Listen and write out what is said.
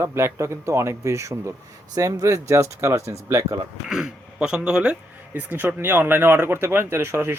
ব্ল্যাকটা কিন্তু অনেক বেশি সুন্দর। Same dress, just colour change, black colour. পছন্দ হলে স্ক্রিনশট নিয়ে অনলাইনে অর্ডার করতে পারেন, তাহলে সরাসরি।